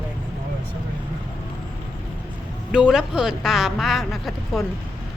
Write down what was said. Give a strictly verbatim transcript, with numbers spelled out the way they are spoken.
ดูแลวเพลินตามากนะคะทุกคน